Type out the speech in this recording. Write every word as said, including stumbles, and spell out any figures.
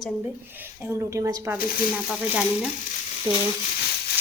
আনবে। এখন লোটে মাছ পাবে কি না পাবে জানি না। তো।